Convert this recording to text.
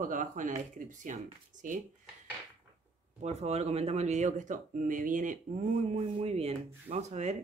Acá abajo en la descripción, ¿sí? Por favor, comentame el video que esto me viene muy, muy, muy bien. Vamos a ver.